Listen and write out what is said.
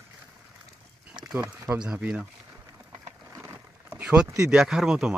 তোর সব ঝাঁপিয়ে নাও, সত্যি দেখার মতো মাছ।